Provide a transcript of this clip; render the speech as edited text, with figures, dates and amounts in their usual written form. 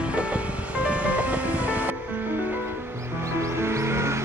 (no speech)